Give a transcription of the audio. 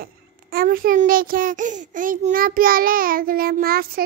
एमसन देखे इतना प्यारे लग रहा है।